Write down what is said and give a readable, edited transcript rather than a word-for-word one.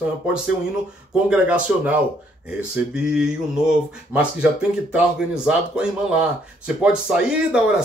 Pode ser um hino congregacional. Recebi um novo, mas que já tem que estar organizado com a irmã lá. Você pode sair da oração.